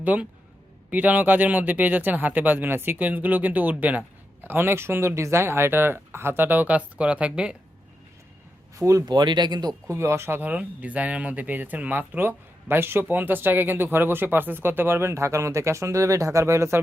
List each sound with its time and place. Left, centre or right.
0.0 s speech: centre
8.8 s speech: right
9.0 s speech: right
9.9 s speech: right